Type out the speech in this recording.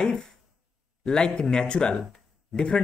Life like natural, different.